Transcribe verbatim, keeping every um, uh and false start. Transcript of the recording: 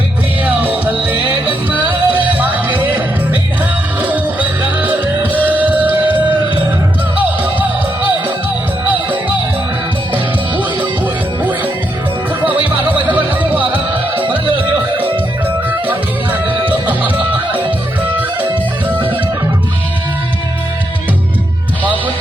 เที่ยวทะเลกันไหม ไปห้ามดูกันเลย โอ้โอ้โอ้โอ้โอ้โอ้ อุ้ยอุ้ยอุ้ย คุณพ่อพยาบาลเข้าไปสักคนครับคุณพ่อครับมันเลิกอยู่ มากินงานเลย ขอบคุณ.